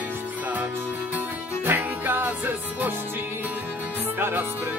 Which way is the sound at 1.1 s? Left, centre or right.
Right.